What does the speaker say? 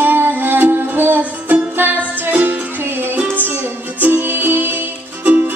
With the master creativity.